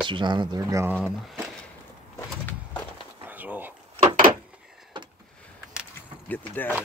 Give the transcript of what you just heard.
On it, they're gone. Might as well get the data.